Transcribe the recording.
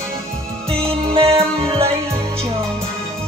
Tin em lấy chồng.